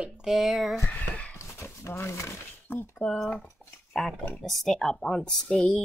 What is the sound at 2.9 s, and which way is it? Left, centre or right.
Speech, centre.